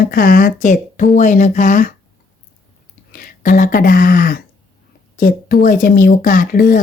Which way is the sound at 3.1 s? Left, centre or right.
Left.